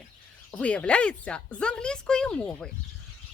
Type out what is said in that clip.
Виявляється, з англійської мови.